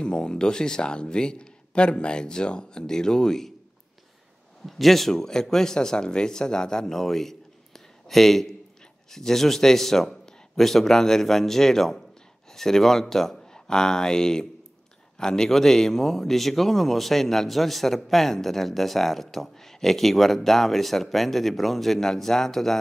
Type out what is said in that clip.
Mondo si salvi per mezzo di lui. Gesù è questa salvezza data a noi. E Gesù stesso, questo brano del Vangelo, si è rivolto a Nicodemo, dice: come Mosè innalzò il serpente nel deserto e chi guardava il serpente di bronzo innalzato